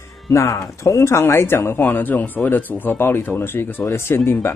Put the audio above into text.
那通常来讲的话呢，这种所谓的组合包里头呢，是一个所谓的限定版。